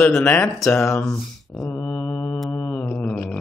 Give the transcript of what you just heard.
Other than that,